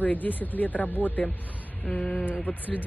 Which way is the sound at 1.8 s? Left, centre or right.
Left.